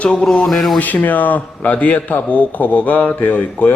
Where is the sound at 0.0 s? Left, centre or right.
Left.